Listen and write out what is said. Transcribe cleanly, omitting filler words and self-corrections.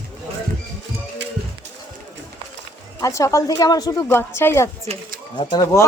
আজ সকাল থেকে আমার শুধু গচ্ছাই যাচ্ছে। হ্যাঁ, তাহলে বল।